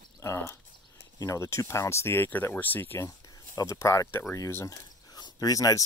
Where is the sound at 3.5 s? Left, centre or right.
Left.